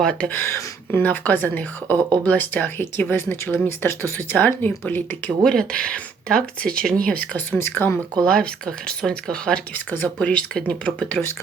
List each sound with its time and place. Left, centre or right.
0.0 s speech: centre
0.4 s speech: left
4.4 s speech: left
5.4 s speech: centre
7.1 s speech: left
7.6 s speech: left
8.1 s speech: centre